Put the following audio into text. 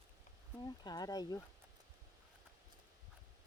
ขาได้อยู่